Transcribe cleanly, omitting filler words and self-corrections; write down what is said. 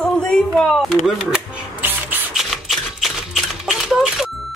A lever. Leverage. What the f?